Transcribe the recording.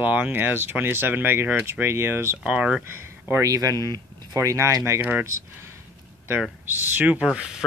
Long as 27 megahertz radios are, or even 49 megahertz. They're super.